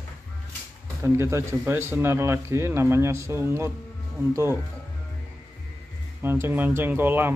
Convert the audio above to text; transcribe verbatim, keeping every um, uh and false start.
Dan kita jumpai senar lagi, namanya sungut untuk mancing-mancing kolam.